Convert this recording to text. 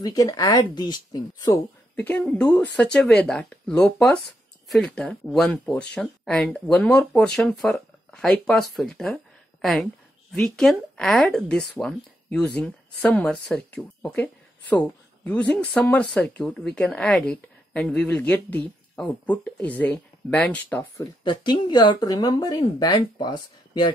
We can add these things. So we can do such a way that low pass filter one portion and one more portion for high pass filter, and we can add this one using summer circuit. Okay, so using summer circuit we can add it and we will get the output is a band stop filter. The thing you have to remember in band pass, we are